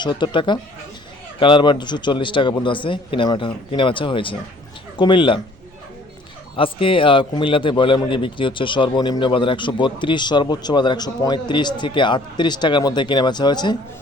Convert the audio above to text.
70 টাকা, colour bird 240 টাকা পর্যন্ত আছে কেনাবেচা হয়েছে। কুমিল্লা, আজকে কুমিল্লাতে ব্রয়লার মুরগি বিক্রি হচ্ছে সর্বনিম্ন বাজার 132, সর্বোচ্চ বাজার 135 থেকে 38 টাকার মধ্যে কেনাবেচা হয়েছে।